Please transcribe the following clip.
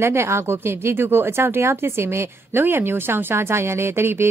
လက်နက်အားကိုးဖြင့် ပြည်သူကို အကြောက်တရားဖြစ်စေမယ့် လုပ်ရပ်မျိုး ရှောင်ရှားကြရန်လည်း သတိပေး